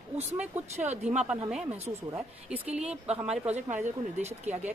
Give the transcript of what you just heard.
उसमें कुछ धीमापन हमें महसूस हो रहा है। इसके लिए हमारे प्रोजेक्ट मैनेजर को निर्देशित किया गया।